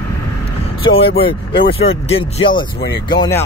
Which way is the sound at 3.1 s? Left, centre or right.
Centre.